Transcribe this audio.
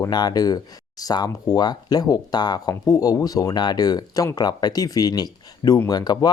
นาเดอร์สามหัวและหกตาของผู้อาวุโสนาเดอร์จ้องกลับไปที่ฟีนิกซ์ดูเหมือนกับว่า